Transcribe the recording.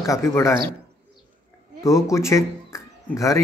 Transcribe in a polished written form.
काफ़ी बड़ा है। तो कुछ एक घर।